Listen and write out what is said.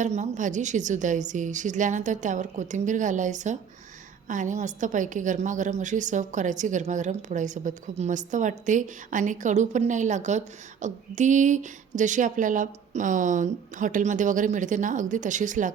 तर मग भाजी शिजू द्यायची. शिजल्यानंतर त्यावर कोथिंबीर घालायचं आणि मस्तपैकी गरमागरम अशी सर्व करायची गरमागरम पोळीसोबत. खूप मस्त वाटते आणि कडू पण नाही लागत. अगदी जशी आपल्याला हॉटेलमध्ये वगैरे मिळते ना, अगदी तशीच लागते.